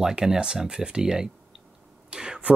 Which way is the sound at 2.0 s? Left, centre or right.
Right.